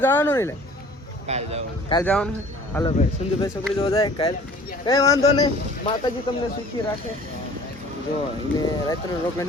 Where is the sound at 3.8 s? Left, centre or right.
Centre.